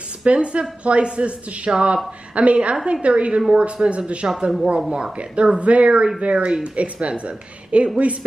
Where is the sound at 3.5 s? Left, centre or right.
Centre.